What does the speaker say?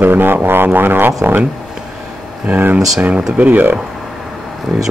Or not we're online or offline, and the same with the video. These